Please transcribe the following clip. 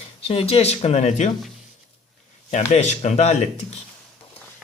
Şimdi C şıkkında ne diyor? Yani B şıkkında hallettik.